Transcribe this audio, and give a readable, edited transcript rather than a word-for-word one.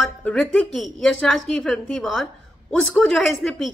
और ऋतिक की यशराज की फिल्म थी वॉर, उसको जो है इसने पीछे।